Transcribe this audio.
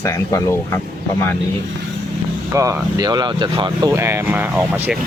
แสนกว่าโลครับ ประมาณนี้ ก็เดี๋ยวเราจะถอดตู้แอร์มาออกมาเช็ค